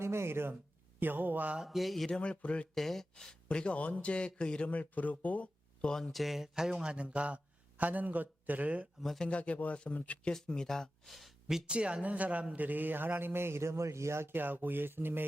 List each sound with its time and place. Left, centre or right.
0.0 s speech: right
0.9 s speech: right
1.5 s speech: centre
2.0 s speech: left
2.7 s speech: centre
4.7 s speech: left
5.8 s speech: centre; by 8.9 s right
9.0 s speech: centre
9.2 s speech: left; by 11.3 s centre
11.4 s a man's voice: centre; by 14.3 s right
14.3 s a man's voice: right